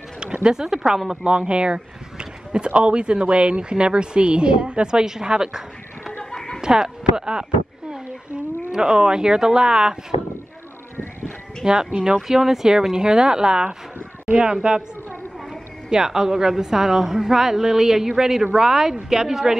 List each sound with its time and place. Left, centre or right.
0.2 s a sound: right
0.6 s a woman's voice: centre
1.2 s speech: right
5.0 s a woman's voice: centre
6.3 s chicken: centre
6.6 s speech: centre
8.7 s speech: centre
11.6 s speech: centre
15.9 s a woman's voice: centre